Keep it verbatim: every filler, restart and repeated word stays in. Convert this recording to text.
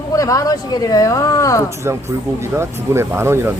두 근에 만 원씩 해드려요. 고추장 불고기가 두 근에 만 원이랍니다.